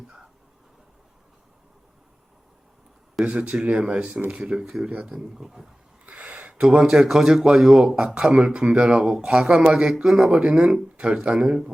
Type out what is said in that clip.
그래서 진리의 말씀에 귀를 기울여야 되는 거고요. 두 번째, 거짓과 유혹, 악함을 분별하고 과감하게 끊어버리는 결단을.